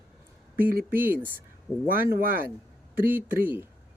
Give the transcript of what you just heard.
Philippines, 1133.